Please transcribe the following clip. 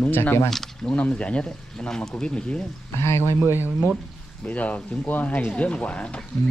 Chả kiếm ăn. Đúng năm rẻ nhất đấy, cái năm mà Covid-19 ấy. 2020, 2021. Bây giờ trứng có 2.500 một quả. Ừ.